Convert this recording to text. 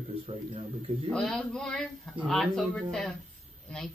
Right now because you. When I was born, October 10th,